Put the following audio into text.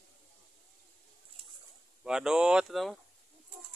Badot eta mah.